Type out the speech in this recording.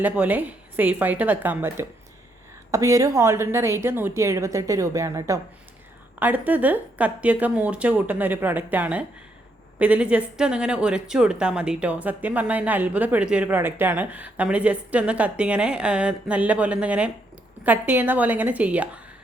പോലെ സേഫായിട്ട് വെക്കാൻ പറ്റും. അപ്പോൾ ഈ ഒരു ഹോൾഡറിന്റെ റേറ്റ് 178 രൂപയാണ് കേട്ടോ. അടുത്തത് കത്തിയൊക്കെ മൂർച്ച കൂട്ടുന്ന ഒരു പ്രൊഡക്റ്റാണ്. അപ്പോൾ ഇതിൽ ജസ്റ്റ് ഒന്നിങ്ങനെ ഉരച്ചു കൊടുത്താൽ മതി കേട്ടോ. സത്യം പറഞ്ഞാൽ എന്നെ അത്ഭുതപ്പെടുത്തിയ ഒരു പ്രോഡക്റ്റാണ്. നമ്മൾ ജസ്റ്റ് ഒന്ന് കത്തി ഇങ്ങനെ നല്ല പോലെ ഒന്നിങ്ങനെ കട്ട് ചെയ്യുന്ന പോലെ ഇങ്ങനെ ചെയ്യുക.